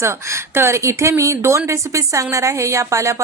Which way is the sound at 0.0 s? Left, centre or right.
Right.